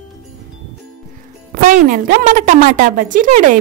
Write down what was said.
ఫైనల్గా మన టమాటా బజ్జీ రెడీ.